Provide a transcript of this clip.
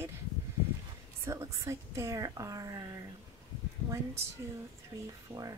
So it looks like there are 1, 2, 3, 4,